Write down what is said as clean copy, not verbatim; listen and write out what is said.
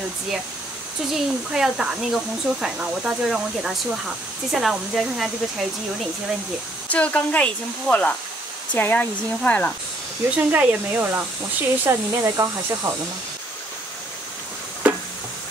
油机，最近快要打那个红薯粉了，我大舅让我给他修好。接下来我们就来看看这个柴油机有哪些问题。这个缸盖已经破了，减压已经坏了，油箱盖也没有了。我试一下里面的缸还是好的吗？